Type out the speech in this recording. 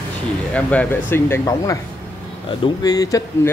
Chỉ em về vệ sinh đánh bóng này, đúng cái chất.